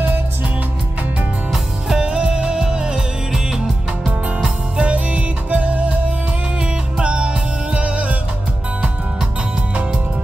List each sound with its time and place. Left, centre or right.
2.0 s music: centre